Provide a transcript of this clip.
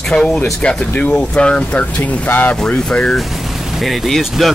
Cold. It's got the Duotherm 13.5 roof air, and it is